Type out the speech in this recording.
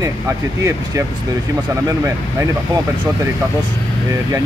Είναι αρκετοί επισκέπτες στην περιοχή μας, αναμένουμε να είναι ακόμα περισσότεροι καθώς διανύουμε.